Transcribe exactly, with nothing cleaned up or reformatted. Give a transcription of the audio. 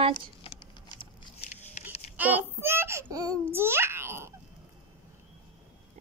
S G.